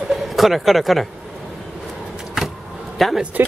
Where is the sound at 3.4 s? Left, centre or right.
Right.